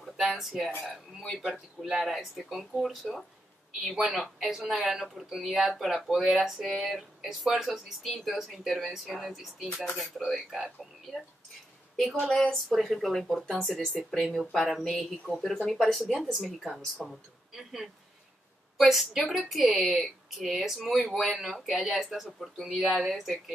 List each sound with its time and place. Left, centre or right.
0.0 s speech: centre
1.5 s a woman's voice: centre
12.3 s speech: centre
12.6 s speech: centre
13.7 s speech: centre